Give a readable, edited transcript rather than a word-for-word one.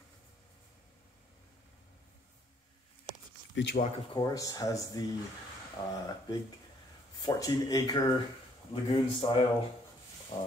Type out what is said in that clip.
Beachwalk, of course, has the big 14-acre lagoon style